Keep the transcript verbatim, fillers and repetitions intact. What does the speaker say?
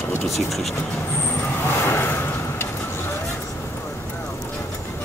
Autos gekriegt.